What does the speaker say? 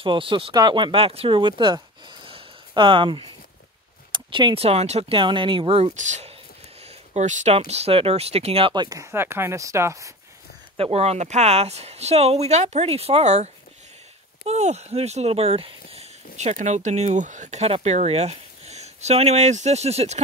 So Scott went back through with the chainsaw and took down any roots or stumps that are sticking up, like that kind of stuff that were on the path. So we got pretty far. Oh, there's a little bird checking out the new cut up area. So anyways, this is, it's